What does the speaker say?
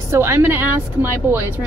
So I'm gonna ask my boys.